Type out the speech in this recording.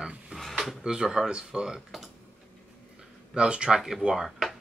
Those were hard as fuck. That was track Ivoire.